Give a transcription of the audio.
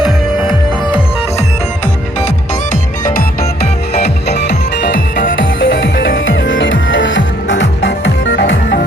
(no speech)